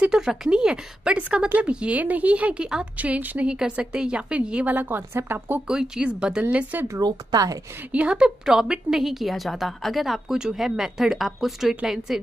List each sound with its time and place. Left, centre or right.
0.0 s a woman's voice: centre; by 5.6 s right
5.7 s a woman's voice: centre
6.5 s a woman's voice: right
7.0 s speech: right
7.9 s a woman's voice: centre